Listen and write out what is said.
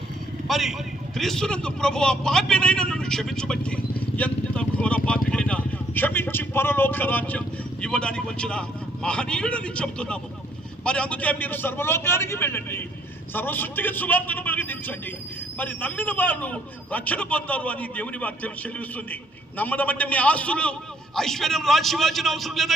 మరి క్రీస్తునందు ప్రభు ఆ పాపినైనా నన్ను క్షమించబట్టి ఎంత ఘోర పాపినైనా క్షమించి పరలోక రాజ్యం ఇవ్వడానికి వచ్చిన మహనీయుడని చెబుతున్నాము. మరి అందుకే మీరు సర్వలోకానికి వెళ్ళండి, సర్వసృష్టికి సువార్తను ప్రకటించండి, మరి నమ్మిన వాళ్ళు రక్షణ పొందారు అని దేవుని వాక్యం సెలవిస్తుంది. నమ్మడం అంటే మీ ఆస్తులు ఐశ్వర్యం రాశి వాల్సిన అవసరం లేదా.